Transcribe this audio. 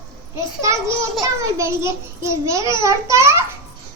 Rest ಆಗ್ಲಿ ಅಂತ ಆಮೇಲೆ ಬೆಳಿಗ್ಗೆ ಬೇಗ ಹೊರಡ್ತಾಳೆ.